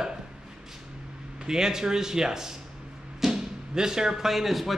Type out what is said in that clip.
The answer is yes. This airplane is what